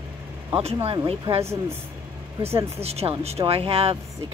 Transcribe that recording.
Ultimately presents this challenge. Do I have the